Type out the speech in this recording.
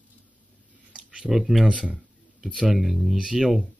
Что вот мясо специально не съел.